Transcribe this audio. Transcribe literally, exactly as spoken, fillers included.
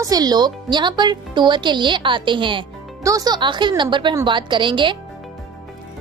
से लोग यहाँ पर टूर के लिए आते हैं। दोस्तों, आखिरी नंबर पर हम बात करेंगे।